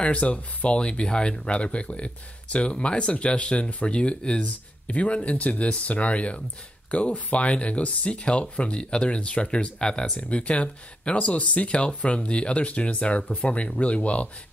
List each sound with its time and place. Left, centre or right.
0.0 s speech: left
10.1 s speech: left